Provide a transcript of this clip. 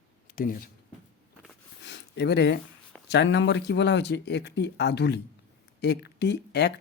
3-এর। এবারে 4 নম্বরে কি বলা হয়েছে? একটি আধুলি, একটি এক।